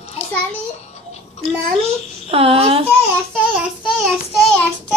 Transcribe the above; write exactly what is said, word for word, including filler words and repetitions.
Mommy, Mommy, Ah. S S S S S.